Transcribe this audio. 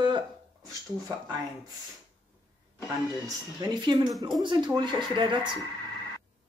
Auf Stufe 1 andünsten. Wenn die 4 Minuten um sind, hole ich euch wieder dazu.